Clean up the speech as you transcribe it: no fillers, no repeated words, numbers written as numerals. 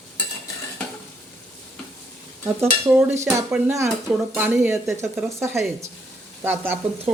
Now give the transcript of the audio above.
आता थोडीशी आपण ना थोडं पाणी, त्याच्यात रस्सा आहेच, तर आता आपण.